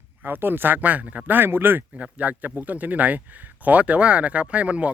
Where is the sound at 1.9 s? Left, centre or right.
Right.